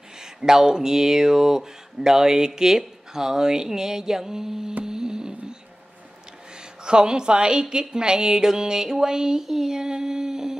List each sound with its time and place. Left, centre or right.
0.2 s speech: centre
4.8 s music: centre
6.8 s a woman's voice: right
7.9 s a sound: centre